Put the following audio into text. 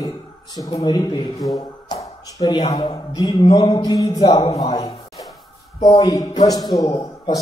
Se, come ripeto, speriamo di non utilizzarlo mai. Poi questo.